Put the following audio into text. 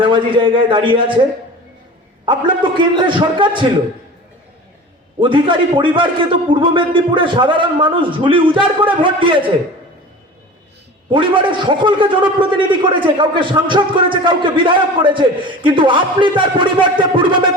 মাঝামাঝি জায়গায় দাঁড়িয়ে আছে। আপনার তো কেন্দ্রের সরকার ছিল, অধিকারী পরিবারকে তো পূর্ব মেদিনীপুরে সাধারণ মানুষ ঝুলি উজাড় করে ভোট দিয়েছে, পরিবারের সকলকে জনপ্রতিনিধি করেছে, কাউকে সাংসদ করেছে, কাউকে বিধায়ক করেছে, কিন্তু আপনি তার পরিবর্তে পূর্ব